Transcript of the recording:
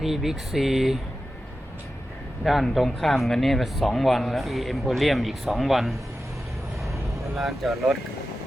ที่บิ๊กซี ด้านตรงข้ามกันนี่ไป2 วันแล้วที่เอ็มโพเรียมอีก2 วัน ลานจอดรถ